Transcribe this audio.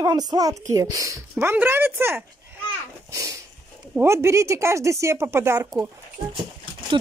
Вам сладкие. Вам нравится? Да. Вот, берите каждый себе по подарку. Тут.